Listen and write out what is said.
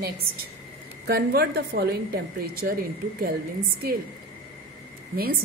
Next, convert the following temperature into Kelvin scale. Means